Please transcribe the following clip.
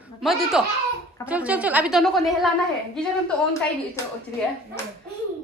Madu to. चल, चल, चल, अभी दोनों को नहलाना है। Gijor to on kai itu ochri है।